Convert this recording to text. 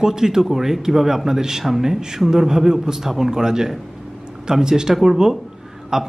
একত্রিত করে কিভাবে আপনাদের সামনে সুন্দরভাবে উপস্থাপন করা যায়। তো আমি চেষ্টা করব।